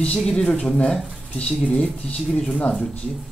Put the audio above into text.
BC 길이를 줬네. BC 길이, DC 길이 줬나 안 줬지?